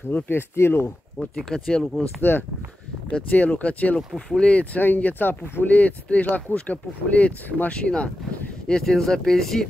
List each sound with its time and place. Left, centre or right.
0.1 s speech: left
1.2 s speech: centre
2.3 s speech: left
3.1 s speech: left
4.7 s speech: left
7.7 s speech: left
8.6 s speech: centre